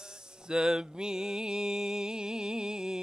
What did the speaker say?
السبيل.